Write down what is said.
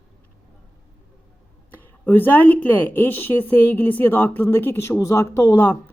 Özellikle eşi, sevgilisi ya da aklındaki kişi uzakta olan,